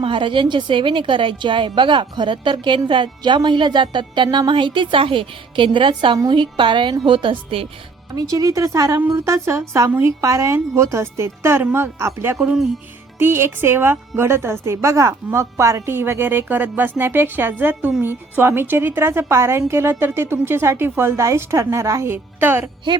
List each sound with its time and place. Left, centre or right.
0.1 s a woman's voice: right
8.1 s a woman's voice: right
12.4 s speech: centre
13.1 s a woman's voice: right